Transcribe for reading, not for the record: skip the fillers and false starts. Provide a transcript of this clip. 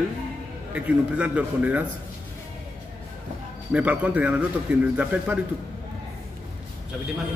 Et qui nous présentent leurs condoléances. Mais par contre, il y en a d'autres qui ne nous appellent pas du tout. Vous avez démarré.